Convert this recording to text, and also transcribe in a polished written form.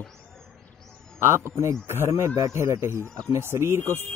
आप अपने घर में बैठे बैठे ही अपने शरीर को।